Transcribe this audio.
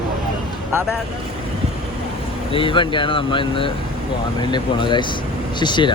ആ ബാഗ്. ഈ വണ്ടിയാണ് നമ്മൾ ഇന്ന് പോകാൻ വേണ്ടി പോണത് ഗൈസ്, ശിശിര.